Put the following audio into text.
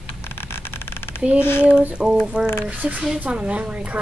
Video's over. 6 minutes on a memory card.